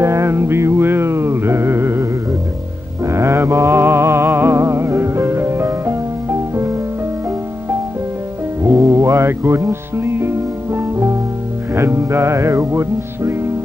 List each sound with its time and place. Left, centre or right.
0.0 s music: right
3.1 s music: right
8.6 s music: right